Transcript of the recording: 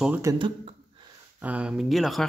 Số cái kiến thức mình nghĩ là.